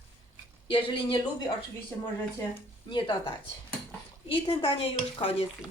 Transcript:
Jeżeli nie lubi, oczywiście możecie nie dodać. I ten danie już koniec.